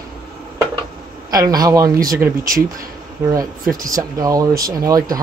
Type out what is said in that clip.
I don't know how long these are going to be cheap. They're at 50-something dollars, and I like the